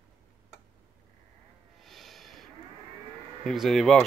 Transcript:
Et vous allez voir,